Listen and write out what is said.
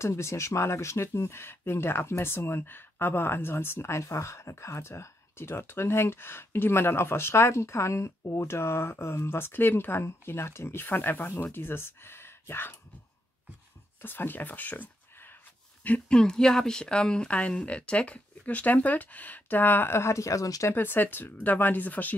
Ein bisschen schmaler geschnitten wegen der Abmessungen, aber ansonsten einfach eine Karte, die dort drin hängt, in die man dann auch was schreiben kann oder was kleben kann, je nachdem. Ich fand einfach nur dieses, ja, das fand ich einfach schön. Hier habe ich ein Tag gestempelt. Da hatte ich also ein Stempelset, da waren diese verschiedenen